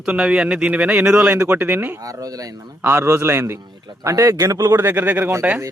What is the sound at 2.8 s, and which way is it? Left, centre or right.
Speech, right.